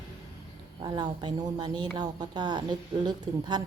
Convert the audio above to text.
ว่าเราไปนู่นมานี่เราก็จะนึกลึกถึงท่าน